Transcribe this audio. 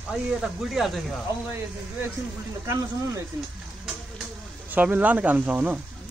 अहिले यता गुल्टिहाल्छ नि। अब एकछिन गुल्टिन कानमा समाउनु एकछिन। सबिन लान कानमा समाउनु।